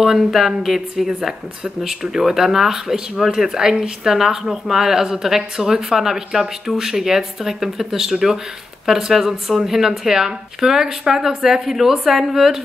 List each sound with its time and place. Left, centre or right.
0.0 s speech: centre